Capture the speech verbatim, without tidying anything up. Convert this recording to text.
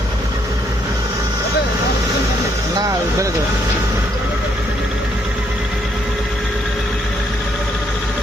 না, বেড়ে যাবে।